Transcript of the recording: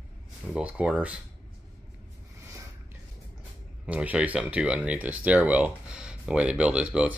In both corners. Let me show you something too underneath the stairwell. The way they build this boat.